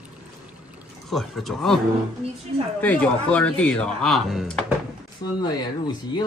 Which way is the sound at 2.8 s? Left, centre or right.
Centre.